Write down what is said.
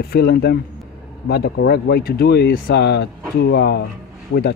Filling them, but the correct way to do it is with a